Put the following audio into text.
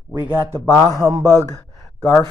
We got the Bah Humbug